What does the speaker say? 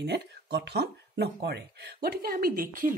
গঠন নকৰে। গতিকে আমি দেখিলোঁ।